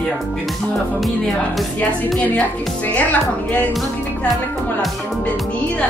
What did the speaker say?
Bienvenido a la familia. Pues sí, así tenía que ser la familia. Uno tiene que darle como la bienvenida.